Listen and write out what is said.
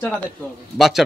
দেখতে হবে। বাচ্চা।